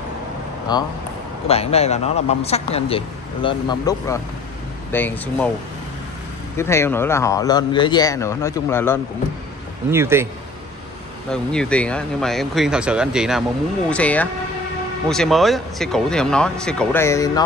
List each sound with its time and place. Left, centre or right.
0.7 s a man's voice: centre
6.5 s a man's voice: centre
9.8 s speech: centre
11.5 s speech: centre